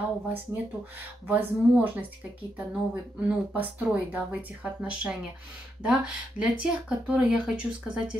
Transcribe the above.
У вас нету возможности какие-то новые, ну, построить, да, в этих отношениях, да. Для тех, которые, я хочу сказать,